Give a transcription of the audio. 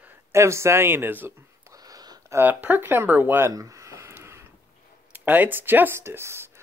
of Zionism. Perk number one, it's justice.